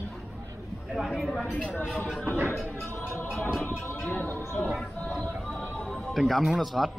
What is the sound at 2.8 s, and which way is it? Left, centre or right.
Music, left.